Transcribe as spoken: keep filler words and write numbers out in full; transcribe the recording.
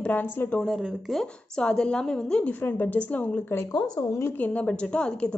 பிராண்ட்ஸில் toner இருக்குது. So அதெல்லாமே வந்து டிஃப்ரெண்ட் பட்ஜெட்ஸில் உங்களுக்கு கிடைக்கும். ஸோ உங்களுக்கு என்ன பட்ஜெட்டோ அதுக்கேற்ற.